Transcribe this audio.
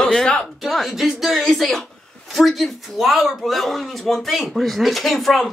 No, stop. What? There is a freaking flower, bro. That only means one thing. What is that? It came from.